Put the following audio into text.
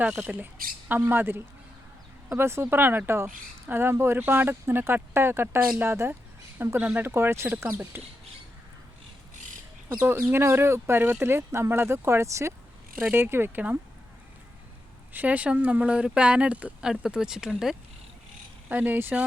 ആക്കത്തില്ലേ അമ്മാതിരി. അപ്പോൾ സൂപ്പറാണ് കേട്ടോ. അതാകുമ്പോൾ ഒരുപാട് ഇങ്ങനെ കട്ട കട്ട ഇല്ലാതെ നമുക്ക് നന്നായിട്ട് കുഴച്ചെടുക്കാൻ പറ്റും. അപ്പോൾ ഇങ്ങനെ ഒരു പരുവത്തിൽ നമ്മളത് കുഴച്ച് റെഡിയാക്കി വെക്കണം. ശേഷം നമ്മളൊരു പാൻ എടുത്ത് അടുപ്പത്ത് വെച്ചിട്ടുണ്ട്. അതിനുശേഷം.